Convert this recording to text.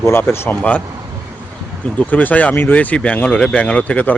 গোলাপের সম্ভার। কিন্তু দুঃখের বিষয়, আমি রয়েছি ব্যাঙ্গালোরে। ব্যাঙ্গালোর থেকে তো আর